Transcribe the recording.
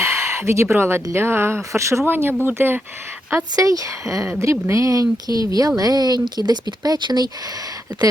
Відібрала для фарширування буде, а цей дрібненький, в'яленький, десь підпечений.